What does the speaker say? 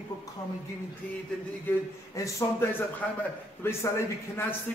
People come and give me teeth and they get, and sometimes the Beis Halevi cannot sleep.